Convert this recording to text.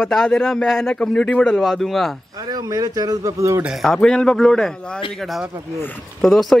बता देना, मैं ना कम्युनिटी में डलवा दूंगा। अरे वो मेरे चैनल पे अपलोड है। आपके चैनल पे अपलोड है? हाँ, लाल जी का ढाबा पे अपलोड है। तो दोस्तों।